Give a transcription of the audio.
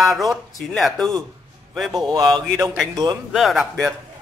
Rode 904 với bộ ghi đông cánh bướm rất là đặc biệt.